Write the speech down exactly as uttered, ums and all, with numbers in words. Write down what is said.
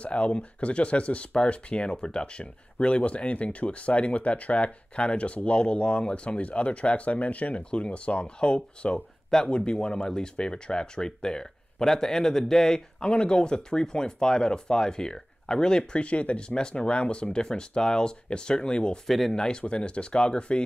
Album because it just has this sparse piano production. Really wasn't anything too exciting with that track, kind of just lulled along like some of these other tracks I mentioned, including the song Hope, so that would be one of my least favorite tracks right there. But at the end of the day, I'm gonna go with a three point five out of five here. I really appreciate that he's messing around with some different styles. It certainly will fit in nice within his discography.